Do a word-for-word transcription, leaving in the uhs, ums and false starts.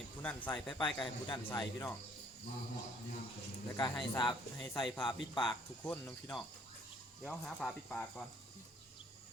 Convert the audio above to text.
ผู้นั้นใส่ไปไปก็ให้ผู้นั้นใส่พี่น้อง แล้วก็ให้ซาให้ใส่ผ้าปิดปากทุกคนนะพี่น้อง เดี๋ยวหาผ้าปิดปากก่อน